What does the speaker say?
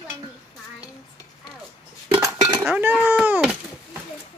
When he finds out. Oh no!